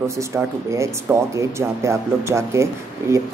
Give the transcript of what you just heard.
Process start हो गया है स्टॉक एज, जहाँ पे आप लोग जाके ये।